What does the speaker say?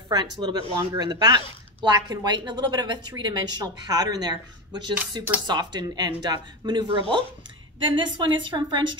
Front, a little bit longer in the back, black and white, and a little bit of a three-dimensional pattern there, which is super soft and maneuverable. Then this one is from French.